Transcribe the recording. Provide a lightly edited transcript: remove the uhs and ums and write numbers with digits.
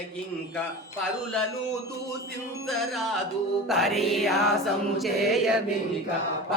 ఇంకా పరులను దూషించరాదు. పరియాసము చేయవింక.